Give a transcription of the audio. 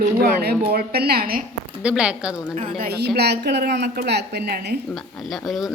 Blue ആണ്, ball പെന്നാണ്. ഇത് ബ്ലാക്കാ തോന്നുന്നുണ്ടല്ലേ? ഈ ബ്ലാക്ക് കളർ കാണൊക്കെ ബ്ലാക്ക് പെന്നാണ്. അല്ല, ഒരു.